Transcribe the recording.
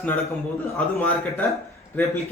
நடக்கும்போது அது மார்க்கெட்டை ரெப்ளிகேட்.